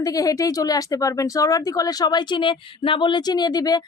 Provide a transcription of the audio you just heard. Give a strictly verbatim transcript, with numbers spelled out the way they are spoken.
থেকে হেঁটেই চলে আসতে পারবেন। সোহরাওয়ার্দী কলেজ সবাই চিনে, না বললে চিনিয়ে দিবে।